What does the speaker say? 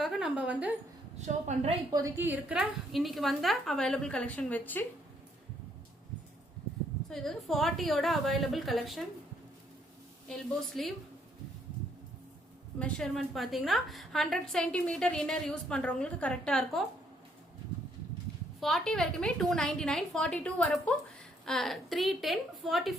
நம்ம வந்து ஷோ பண்ணுறேன் இப்போதைக்கு இருக்கிற இன்னைக்கு வந்த அவைலபிள் கலெக்ஷன் வச்சு. ஸோ இது வந்து 40யோட available collection. Elbow sleeve measurement பார்த்தீங்கன்னா 100 centimetre inner use பண்ணுறவங்களுக்கு கரெக்டாக இருக்கும். 40 வரைக்குமே 299, 42 வரப்போ 310, 40.